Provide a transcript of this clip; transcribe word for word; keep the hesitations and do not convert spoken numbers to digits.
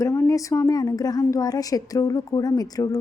సుబ్రహ్మణ్య స్వామి అనుగ్రహం ద్వారా శత్రువులు కూడా మిత్రులు.